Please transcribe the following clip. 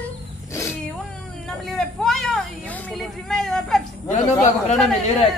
Y una libra de pollo y un litro y medio de Pepsi. Yo no voy a comprar una libra de